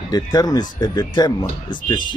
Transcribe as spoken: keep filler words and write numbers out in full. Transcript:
Des termes et des thèmes spéciaux.